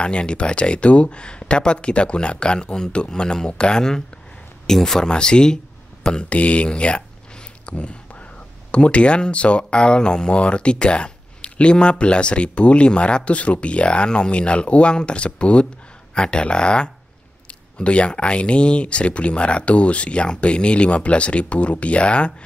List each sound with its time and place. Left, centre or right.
0.0 s speech: left; by 5.0 s centre
5.0 s speech: centre
6.2 s speech: left